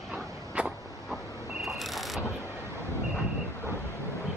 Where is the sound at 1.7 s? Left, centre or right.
Centre.